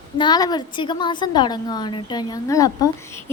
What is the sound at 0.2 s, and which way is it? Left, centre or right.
A woman's voice, centre.